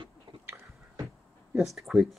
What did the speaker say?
Just a quick